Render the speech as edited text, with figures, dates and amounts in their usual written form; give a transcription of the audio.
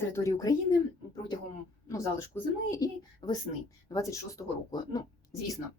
Території України протягом, ну, залишку зими і весни 26-го року. Ну, звісно,